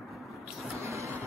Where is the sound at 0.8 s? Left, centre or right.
Right.